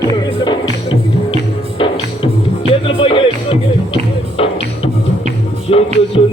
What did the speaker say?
చేతులు పైకి. చూచుచు.